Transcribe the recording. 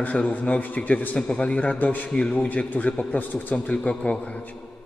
Marsze Równości, gdzie występowali radośni ludzie, którzy po prostu chcą tylko kochać.